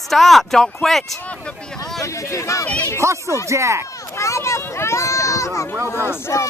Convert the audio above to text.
Stop. Don't quit. Hustle, Jack. Well done. Well done.